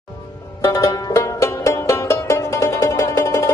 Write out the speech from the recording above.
(no speech)